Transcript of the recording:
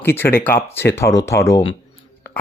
ছেড়ে কাঁপছে থরথর।